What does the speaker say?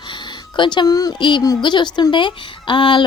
కొంచెం ఈ ముగ్గు చూస్తుంటే.